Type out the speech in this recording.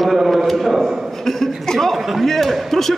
Ma lepszy czas. Co? Nie! Proszę.